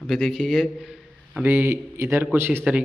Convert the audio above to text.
अभी देखिए ये अभी इधर कुछ इस तरीके।